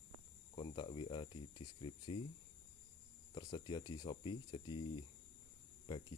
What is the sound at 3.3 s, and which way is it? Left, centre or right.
Speech, centre.